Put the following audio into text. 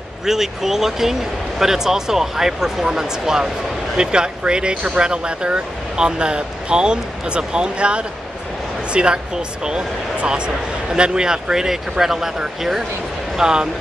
Really cool looking, but it's also a high performance glove. We've got grade A Cabretta leather on the palm as a palm pad. See that cool skull? It's awesome. And then we have grade A Cabretta leather here.